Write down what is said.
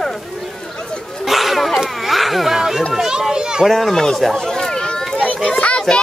Oh my goodness. What animal is that?